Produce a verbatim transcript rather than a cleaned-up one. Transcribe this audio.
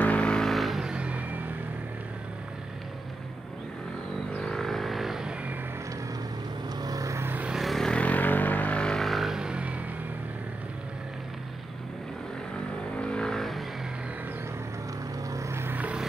(no speech)